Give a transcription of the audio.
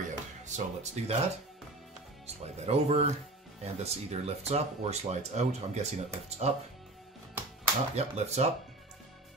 So let's do that. Slide that over, and this either lifts up or slides out. I'm guessing it lifts up. Yep, lifts up.